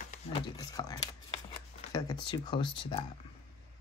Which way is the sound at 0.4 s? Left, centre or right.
Centre.